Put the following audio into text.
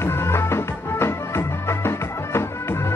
(no speech)